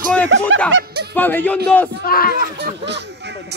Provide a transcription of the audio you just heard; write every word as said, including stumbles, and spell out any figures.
¡Hijo de puta! ¡Pabellón dos!